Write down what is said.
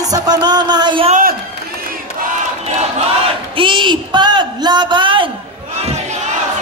Sa pamamahayag! Ipaglaban!